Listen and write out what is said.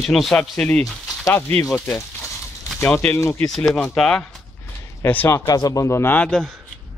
A gente não sabe se ele tá vivo até. Porque ontem ele não quis se levantar. Essa é uma casa abandonada.